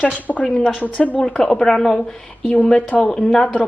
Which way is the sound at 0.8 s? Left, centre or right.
Left.